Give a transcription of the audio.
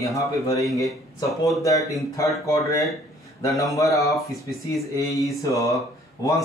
यहाँ पे भरेंगे। Suppose that in third quadrant the number of species A is 1।